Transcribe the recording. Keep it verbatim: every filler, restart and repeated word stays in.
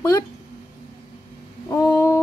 ปื๊ด โอ้